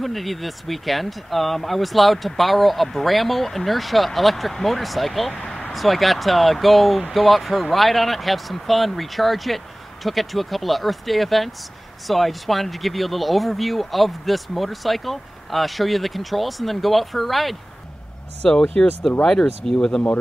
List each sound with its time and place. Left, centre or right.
0.0 s speech: centre
18.5 s speech: centre